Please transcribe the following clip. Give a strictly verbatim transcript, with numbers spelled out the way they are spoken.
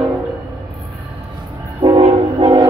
(no speech)